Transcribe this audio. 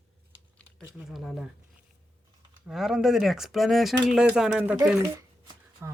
ഇട്ടേക്കണ സ്ഥലമല്ലേ? വേറെ എന്താ ഇതിൽ എക്സ്പ്ലനേഷൻ ഉള്ള സാധനം എന്തൊക്കെയാണ്? ആ.